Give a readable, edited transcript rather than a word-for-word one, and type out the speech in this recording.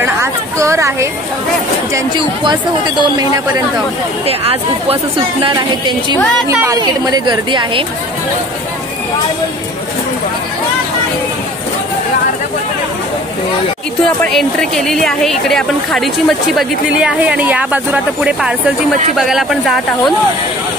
आज कर आहे, ज्यांचे उपवास होते 2 महिन्यापर्यंत ते आज उपवास सुटणार आहे त्यांची, म्हणून ही मार्केटमध्ये गर्दी आहे. इथून आपण एंट्री केलेली आहे. इकडे आपण खाडीची मच्छी बघितलेली आहे आणि या बाजूला आता पुढे पार्सलची मच्छी बघायला आपण जात आहोत.